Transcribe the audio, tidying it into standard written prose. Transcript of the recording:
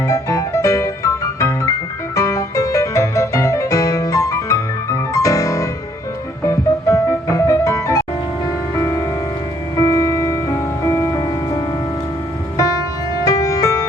(no speech)